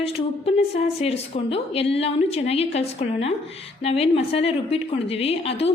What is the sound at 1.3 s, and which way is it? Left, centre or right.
A woman's voice, left.